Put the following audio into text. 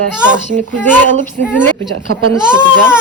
Arkadaşlar, şimdi Kuzey'i alıp sizinle yapacağım, kapanış yapacağım.